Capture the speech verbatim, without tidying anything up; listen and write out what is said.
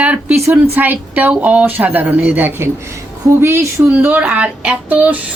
আর পিছন সাইডটাও অসাধারণ, এই দেখেন খুবই সুন্দর। আর এত।